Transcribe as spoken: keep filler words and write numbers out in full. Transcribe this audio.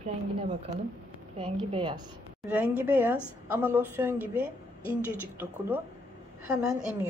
Rengine bakalım. Rengi beyaz. Rengi beyaz ama losyon gibi incecik dokulu. Hemen emiyor.